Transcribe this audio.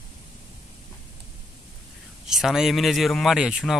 Sana yemin ediyorum var ya, şuna.